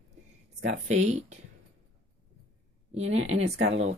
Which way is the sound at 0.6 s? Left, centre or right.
Right.